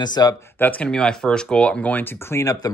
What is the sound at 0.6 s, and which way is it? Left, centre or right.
Speech, left.